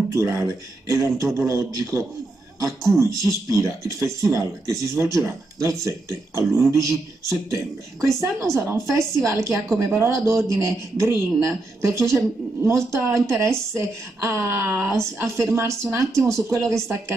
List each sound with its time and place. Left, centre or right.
0.1 s speech: right
16.3 s speech: centre